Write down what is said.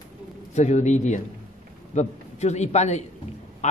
这就是 Lydian，不就是一般的。